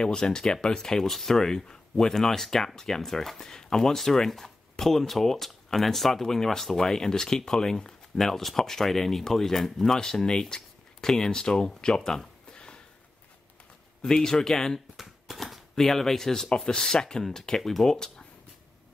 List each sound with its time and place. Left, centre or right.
0.0 s speech: centre
12.5 s a sound: left
14.0 s speech: centre